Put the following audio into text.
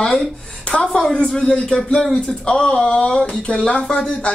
Have fun with this video. You can play with it or you can laugh at it.